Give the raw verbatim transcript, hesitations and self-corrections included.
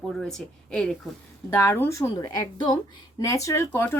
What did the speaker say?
রয়েছে। এই দেখুন, দারুণ সুন্দর, একদম ন্যাচারাল কটন।